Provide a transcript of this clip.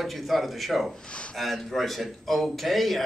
What you thought of the show. And Roy said, okay.